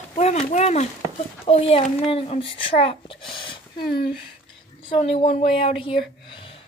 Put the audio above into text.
Where am I? Where am I? Oh yeah, man, I'm trapped. There's only one way out of here.